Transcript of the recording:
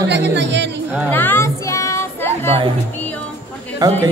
Nayeli. Ah, gracias, Sandra. Bye. Ok.